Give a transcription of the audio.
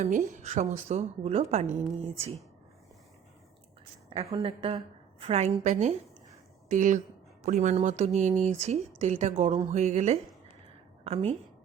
আমি সমস্তগুলো বানিয়ে নিয়েছি। এখন একটা ফ্রাইং প্যানে তেল পরিমাণ মতো নিয়ে নিয়েছি। তেলটা গরম হয়ে গেলে আমি